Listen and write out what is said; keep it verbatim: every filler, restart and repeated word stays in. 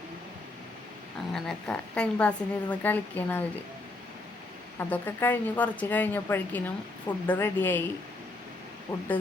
അങ്ങനെയൊക്കെ ടൈം പാസിനിരുന്ന് കളിക്കണം അവർ. അതൊക്കെ കഴിഞ്ഞ് കുറച്ച് കഴിഞ്ഞപ്പോഴേക്കിനും ഫുഡ് റെഡിയായി. ഫുഡ്.